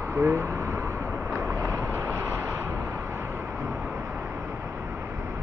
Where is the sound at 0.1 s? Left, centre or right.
Right.